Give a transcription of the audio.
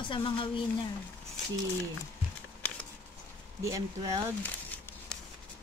Sa mga winner. Si DM12.